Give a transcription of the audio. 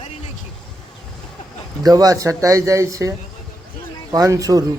દવા છટાઈ જાય છે. 500 રૂપિયા.